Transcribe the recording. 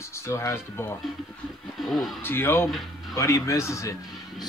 Still has the ball. Oh, Tiobe, but he misses it.